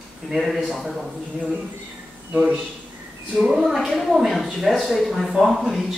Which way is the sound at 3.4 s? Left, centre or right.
Centre.